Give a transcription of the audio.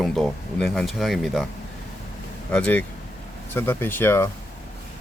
정도 운행한 차량입니다. 아직 센터페시아.